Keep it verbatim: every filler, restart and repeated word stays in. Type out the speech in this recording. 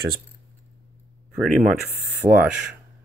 Which is pretty much flush.